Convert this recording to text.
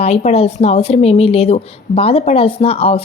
భయపడాల్సిన అవసరం ఏమీ లేదు, బాధపడాల్సిన అవసరం.